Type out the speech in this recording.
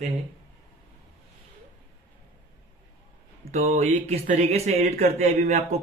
हैं। तो ये किस तरीके से एडिट करते हैं अभी मैं आपको।